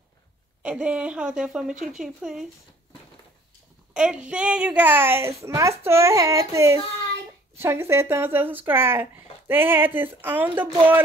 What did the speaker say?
And then hold that for me, Chi Chi, please. And then, you guys, my store had this. Chunky said thumbs up, subscribe. They had this on the border.